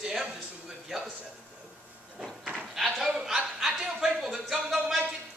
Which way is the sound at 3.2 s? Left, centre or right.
Centre.